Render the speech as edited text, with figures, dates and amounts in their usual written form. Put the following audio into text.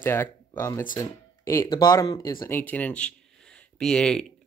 DAC. It's an eight. The bottom is an 18-inch B8.